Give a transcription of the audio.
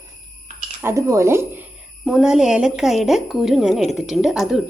അതുപോലെ 3-4 ഏലക്കായുടെ കുരു ഞാൻ എടുത്തിട്ടുണ്ട്, അതും.